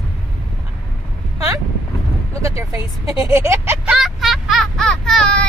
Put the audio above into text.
Huh? Look at your face. Ha ha ha ha.